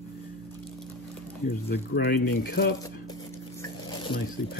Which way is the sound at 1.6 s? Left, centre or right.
Left.